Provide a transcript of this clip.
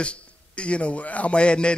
You know, I'm adding that.